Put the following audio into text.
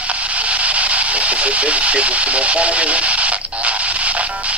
Est-ce que tu as beaucoup d'enfants à la maison?